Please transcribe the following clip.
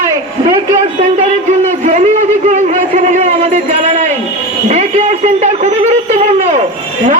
Day care সেন্টারের জন্য জমি অধিগ্রহণ হয়েছে বলেও আমাদের জানা নাই। Day care centre খুবই গুরুত্বপূর্ণ।